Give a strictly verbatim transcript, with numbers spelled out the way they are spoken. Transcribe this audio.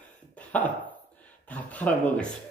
다, 다 팔아먹었어요.